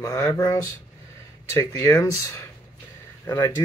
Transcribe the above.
My eyebrows, take the ends, and I do